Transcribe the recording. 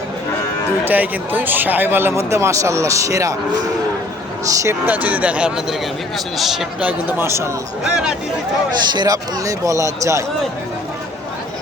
দুইটাই কিন্তু শাহিওয়ালের মধ্যে মাশাআল্লাহ সেরা। শেপটা যদি দেখায় আপনাদেরকে আমি, পিছনের শেপটা কিন্তু মাশাআল্লাহ সেরা বললে বলা যায়।